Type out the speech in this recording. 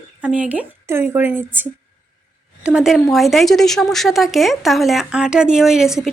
আমি আগে তৈরি করে নিচ্ছি। তোমাদের ময়দায় যদি সমস্যা থাকে তাহলে আটা দিয়ে ওই রেসিপি।